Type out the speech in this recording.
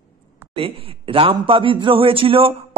রামপা বিদ্রোহ হয়েছিল।